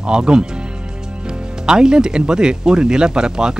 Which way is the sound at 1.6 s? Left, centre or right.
Centre.